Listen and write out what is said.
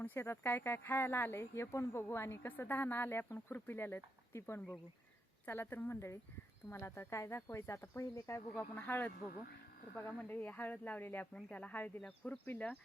शेतात काय काय खायला आले हे पण बघू आणि कसं धान आले आपण खुरपिलेलं ती पण बघू. चला तर मंडळी, तुम्हाला आता काय दाखवायचं, आता पहिले काय बघू आपण, हळद बघू. तर बघा मंडळी, हळद लावलेली आपण, त्याला हळदीला खुरपिलं.